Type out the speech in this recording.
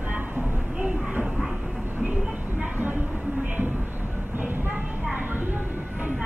は、現在大変滑りやすくなっておりますので、エスカレーター乗り降りの際は。